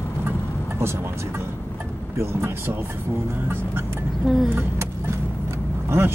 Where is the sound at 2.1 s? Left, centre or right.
Right.